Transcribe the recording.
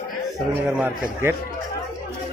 Sarojini Nagar market gate.